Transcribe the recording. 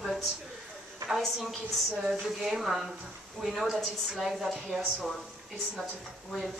But I think it's the game, and we know that it's like that here, so it's not a real.